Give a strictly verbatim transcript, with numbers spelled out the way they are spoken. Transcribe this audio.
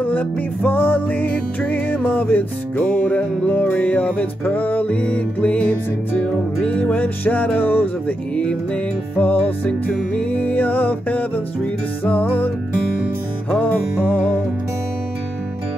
Let me fondly dream of its golden glory, of its pearly gleam. Sing to me when shadows of the evening fall. Sing to me of heaven's sweetest song of all.